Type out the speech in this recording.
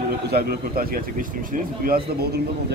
Özel bir röportaj gerçekleştirmiştiniz. Bu yaz da Bodrum'da mı olacak?